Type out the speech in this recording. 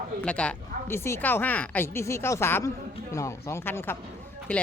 แล้วก็ DC 95ไอ้ DC 93พี่น้องสองคันครับ